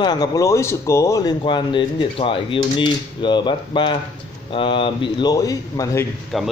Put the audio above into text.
Hàng gặp lỗi sự cố liên quan đến điện thoại Gionee G33 bị lỗi màn hình cảm.